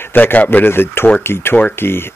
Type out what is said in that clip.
That got rid of the torquey.